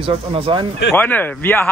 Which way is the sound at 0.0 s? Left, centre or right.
Centre.